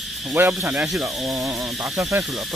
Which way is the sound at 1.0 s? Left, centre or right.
Right.